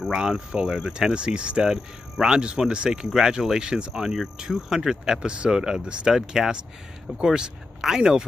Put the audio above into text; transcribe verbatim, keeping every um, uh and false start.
Ron Fuller, the Tennessee Stud. Ron, just wanted to say congratulations on your two hundredth episode of the Studcast. Of course, I know from